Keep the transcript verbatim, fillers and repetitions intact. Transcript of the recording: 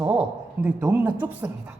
근데 너무나 좁습니다.